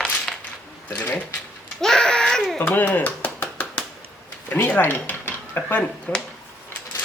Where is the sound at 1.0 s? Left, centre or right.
Left.